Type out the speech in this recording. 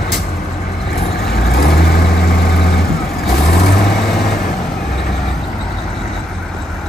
(no speech)